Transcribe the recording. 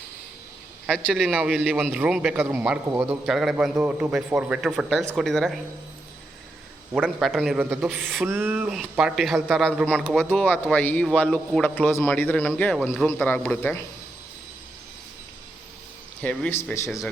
Actually ನಾವು ಇಲ್ಲಿ ಒಂದು ರೂಮ್ ಬೇಕಾದರೂ ಮಾಡ್ಕೋಬೋದು. ಕೆಳಗಡೆ ಬಂದು 2x4 vitrified tiles ಕೊಟ್ಟಿದ್ದಾರೆ. ವುಡನ್ ಪ್ಯಾಟರ್ನ್ ಇರುವಂಥದ್ದು. Full party hall ಥರ ಆದರೂ ಮಾಡ್ಕೋಬೋದು, ಅಥವಾ ಈ ವಾಲು ಕೂಡ ಕ್ಲೋಸ್ ಮಾಡಿದರೆ ನಮಗೆ ಒಂದು ರೂಮ್ ಥರ ಆಗ್ಬಿಡುತ್ತೆ. Heavy spacious.